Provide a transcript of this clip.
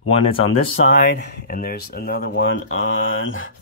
One is on this side, and there's another one on